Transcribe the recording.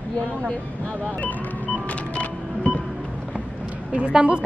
Y el uno. Y si están buscando